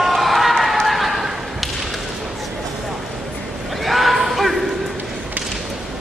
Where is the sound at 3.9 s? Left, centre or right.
Centre.